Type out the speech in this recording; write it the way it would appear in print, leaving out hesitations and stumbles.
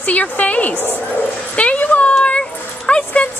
See your face. There you are. Hi, Spencer.